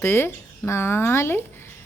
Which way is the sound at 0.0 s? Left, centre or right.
Left.